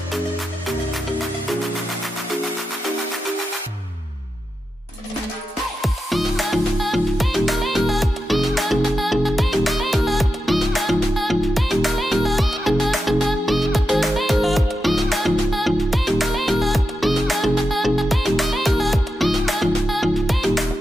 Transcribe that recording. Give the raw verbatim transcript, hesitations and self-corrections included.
(no speech)